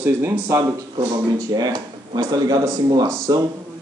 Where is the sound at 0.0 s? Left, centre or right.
Right.